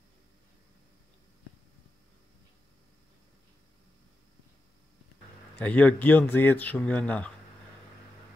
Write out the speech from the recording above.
Ja, hier gieren sie jetzt schon wieder nach.